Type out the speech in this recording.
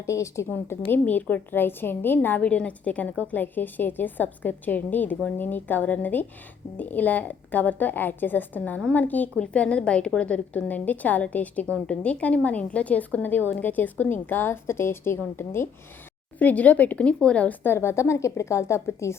టేస్టీగా ఉంటుంది. మీరు కూడా ట్రై చేయండి. నా వీడియో నచ్చితే కనుక ఒక లైక్ చేసి, షేర్ చేసి, సబ్స్క్రైబ్ చేయండి. ఇదిగోండి, నేను ఈ కవర్ అన్నది ఇలా కవర్తో యాడ్ చేసేస్తున్నాను. మనకి ఈ కుల్ఫీ అనేది బయట కూడా దొరుకుతుందండి, చాలా టేస్టీగా ఉంటుంది. కానీ మన ఇంట్లో చేసుకున్నది, ఓన్గా చేసుకుంది ఇంకాస్త టేస్టీగా ఉంటుంది. ఫ్రిడ్జ్లో పెట్టుకుని 4 అవర్స్ తర్వాత మనకి ఎప్పుడు కావాలో అప్పుడు.